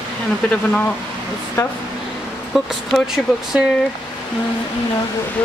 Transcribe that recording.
And a bit of an all stuff. Books, poetry books there. You know,